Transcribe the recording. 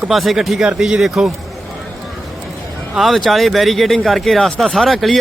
پاسے اکٹھی کرتی جی۔ دیکھو، آہ وچالے بیریکیڈنگ کر کے رستہ سارا کلیئر۔